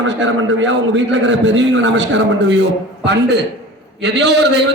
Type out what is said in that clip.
நமஸ்காரம் பண்ணுவியா? உங்க வீட்டுல இருக்கிற பெரியவங்க நமஸ்காரம் பண்ணுவியோ? பண்டு எதையோ ஒரு தெய்வ.